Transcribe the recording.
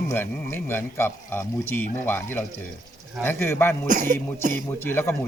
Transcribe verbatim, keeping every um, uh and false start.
เหมือนไม่เหมือนกับอ่ามูจีเมื่อวานที่เราเจอ นั่นคือบ้านมูจีมูจีมูจีแล้วก็มู